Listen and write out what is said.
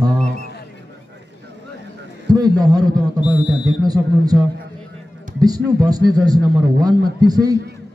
पुरै लहरो त तपाईँहरू त्यहाँ देख्न सक्नुहुन्छ। विष्णु बस्ने जर्सी नम्बर 1मा त्यसै।